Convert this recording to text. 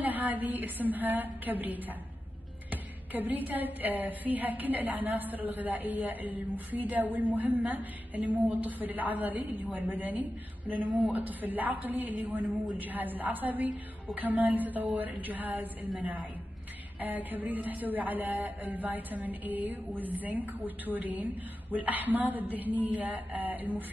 هذه اسمها كبريتا. كبريتا فيها كل العناصر الغذائية المفيدة والمهمة لنمو الطفل العضلي اللي هو البدني، ولنمو الطفل العقلي اللي هو نمو الجهاز العصبي، وكمان لتطور الجهاز المناعي. كبريتا تحتوي على الفيتامين A والزنك والتورين والأحماض الدهنية المفيدة.